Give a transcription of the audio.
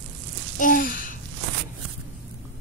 Yeah.